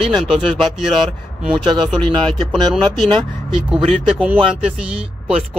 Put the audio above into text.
Entonces va a tirar mucha gasolina. Hay que poner una tina y cubrirte con guantes y pues.